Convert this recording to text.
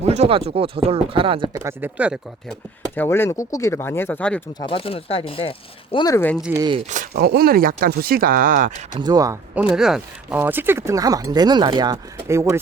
물 줘가지고 저절로 가라앉을 때까지 냅둬야 될 것 같아요. 제가 원래는 꾹꾹이를 많이 해서 자리를 좀 잡아주는 스타일인데 오늘은 왠지 오늘은 약간 조시가 안 좋아. 오늘은 식재 같은 거 하면 안 되는 날이야. 요거를.